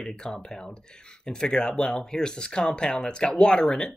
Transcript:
compound and figure out, well, here's this compound that's got water in it.